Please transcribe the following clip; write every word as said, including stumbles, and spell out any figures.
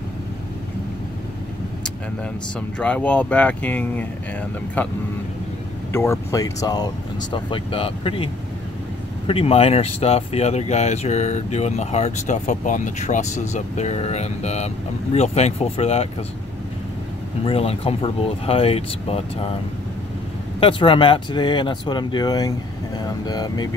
And then some drywall backing, and I'm cutting door plates out and stuff like that. Pretty, pretty minor stuff. The other guys are doing the hard stuff up on the trusses up there, and um, I'm real thankful for that because I'm real uncomfortable with heights, but um, that's where I'm at today, and that's what I'm doing. And uh, maybe